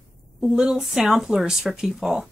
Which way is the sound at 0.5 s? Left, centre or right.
Centre.